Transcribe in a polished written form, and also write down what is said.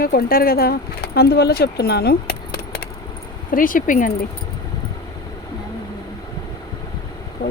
కొంటారు కదా, అందువల్ల చెప్తున్నాను. ఫ్రీ షిప్పింగ్ అండి.